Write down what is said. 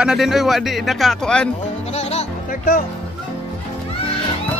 Na din oy, wa di nakakuan. Oh, kana kana. Tagto.